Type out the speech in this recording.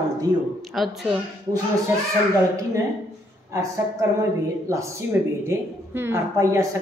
हल्दी हो। अच्छा। उसमें सरसों दल की ने और शक्कर में भी, लासी में भे दे, और पाइया।